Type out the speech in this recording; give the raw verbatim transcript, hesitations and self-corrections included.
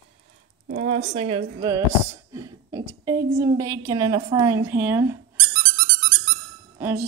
The last thing is this. It's eggs and bacon in a frying pan. I just